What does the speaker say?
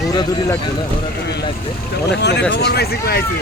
দৌড়াদৌড়ি লাগবে না? দৌড়াদৌড়ি লাগবে। অনেক লোক আছে।